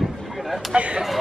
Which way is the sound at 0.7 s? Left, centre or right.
Right.